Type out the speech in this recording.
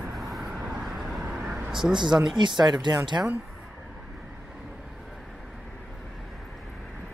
So this is on the east side of downtown.